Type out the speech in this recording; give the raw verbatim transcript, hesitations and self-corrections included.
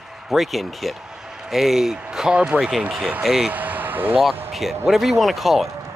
Break-in kit, a car break-in kit, a lock kit, whatever you want to call it.